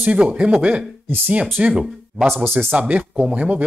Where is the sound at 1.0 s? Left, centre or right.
Right.